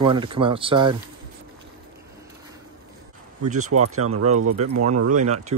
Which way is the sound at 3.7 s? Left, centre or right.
Right.